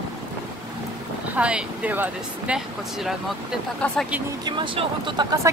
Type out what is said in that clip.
はい、ではですね、こちら乗って高崎に行きましょう。本当高崎。